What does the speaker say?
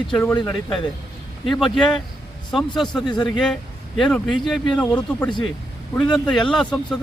ಚಳುವಳಿ ನಡೀತಾ ಇದೆ. ಈ ಬಗ್ಗೆ ಸಂಸತ್ ಸದಸ್ಯರಿಗೆ ಏನು ಬಿಜೆಪಿಯನ್ನು ಹೊರತುಪಡಿಸಿ ಉಳಿದಂಥ ಎಲ್ಲ ಸಂಸದ.